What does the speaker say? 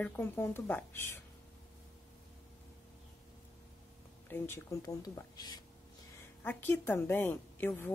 Com ponto baixo. Prendi com ponto baixo. Aqui também, eu vou